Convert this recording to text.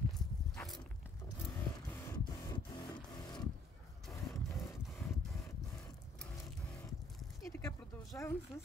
И така продължавам с